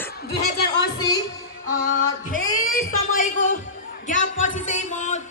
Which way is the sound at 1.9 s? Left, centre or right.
Left.